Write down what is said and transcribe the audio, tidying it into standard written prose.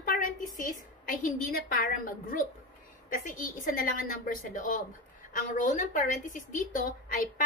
Parenthesis ay hindi na para mag-group kasi iisa na lang ang number sa loob. Ang role ng parenthesis dito ay